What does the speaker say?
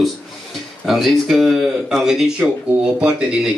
Am zis că am venit și eu cu o parte din